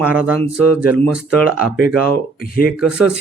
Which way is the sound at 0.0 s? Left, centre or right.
Centre.